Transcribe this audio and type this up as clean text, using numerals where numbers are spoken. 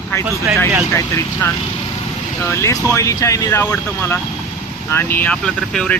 खायचं होतं चायनीज काहीतरी छान, लेस ऑइली चायनीज आवडतं मला आणि आपलं तर फेवरेट.